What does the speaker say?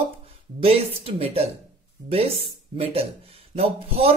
Base metal. Base metal. Now for